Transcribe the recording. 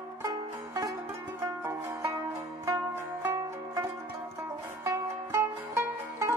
(no speech)